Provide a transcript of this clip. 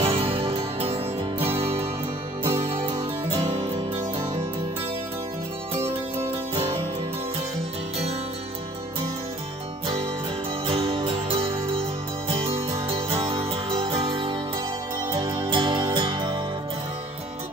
(no speech)